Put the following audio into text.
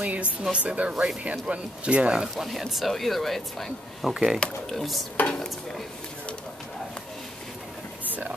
Use mostly their right hand when just playing with one hand, so either way it's fine. Okay. Oops, that's okay. So.